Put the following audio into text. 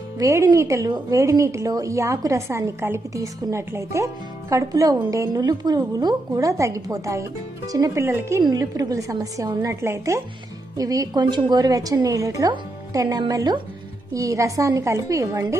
వేడి నీటిలో ఈ ఆకు రసాన్ని కలిపి తీసుకున్నట్లయితే కడుపులో ఉండే నులిపురుగులు కూడా తగ్గిపోతాయి. చిన్నపిల్లలకి నులిపురుగుల సమస్య ఉన్నట్లయితే ఇవి కొంచెం గోరువెచ్చని నీళ్ళలో 10 ml ఈ రసాన్ని కలిపి ఇవ్వండి.